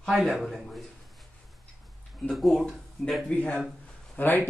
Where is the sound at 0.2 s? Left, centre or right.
Centre.